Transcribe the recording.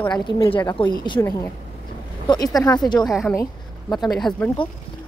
हो रहा है, लेकिन मिल जाएगा, कोई इशू नहीं है। तो इस तरह से जो है हमें, मतलब मेरे हस्बैंड को।